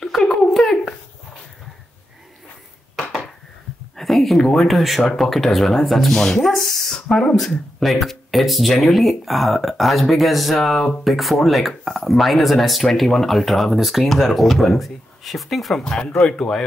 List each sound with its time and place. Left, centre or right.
0.0 s a sound: centre
3.0 s dishes: centre
3.9 s speech: centre
15.8 s speech: centre